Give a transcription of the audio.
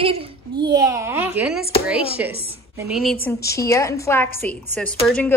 Yeah. Goodness gracious. Then you need some chia and flax seeds. So Spurgeon